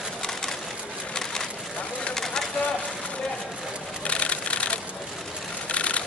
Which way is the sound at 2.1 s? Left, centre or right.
Centre.